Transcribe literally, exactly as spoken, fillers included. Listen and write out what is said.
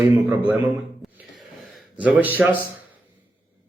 Проблемами. За весь час.